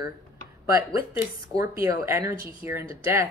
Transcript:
But with this Scorpio energy here and the death,